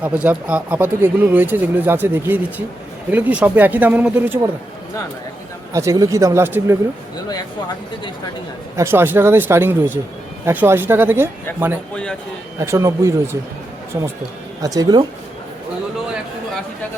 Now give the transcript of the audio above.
আপাতত এগুলো রয়েছে, যেগুলো যা আছে দেখিয়ে দিচ্ছি। এগুলো কি সব একই দামের মধ্যে রয়েছে পর্দা? না না, একই দাম। আচ্ছা, এগুলো কি দাম লাস্টেগুলো এগুলো? এগুলো 180 থেকে স্টার্টিং আছে। 180 টাকা থেকে স্টার্টিং রয়েছে, 180 টাকা থেকে মানে 190 আছে। 190 রয়েছে সমস্ত। আচ্ছা, এগুলো? ওইগুলো 180 টাকা।